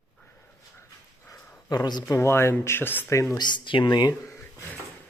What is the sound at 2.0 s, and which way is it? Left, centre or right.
Speech, left.